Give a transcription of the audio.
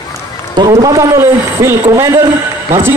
Penghormatan oleh Field Commander Marching.